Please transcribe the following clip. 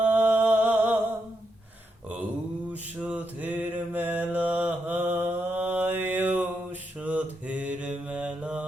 ঔষধের মেলা, ঔষধের মেলা।